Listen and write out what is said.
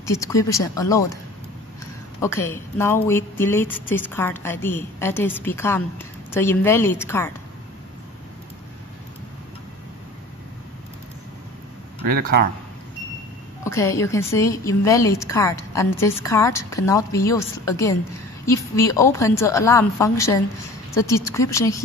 Description allowed. Okay, now we delete this card ID. It is become the invalid card. Read the card. Okay, you can see invalid card, and this card cannot be used again. If we open the alarm function, the description.